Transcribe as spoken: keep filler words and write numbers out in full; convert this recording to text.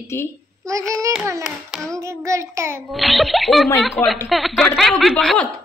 मुझे नहीं खाना, हमके गलता है वो। ओ my God, गड़ता है वो भी बहुत।